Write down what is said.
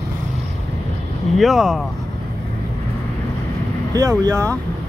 Yeah, here we are.